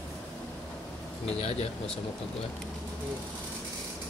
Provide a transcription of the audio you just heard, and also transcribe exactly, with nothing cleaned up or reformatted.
Ininya aja, nggak usah muka gue. Iya.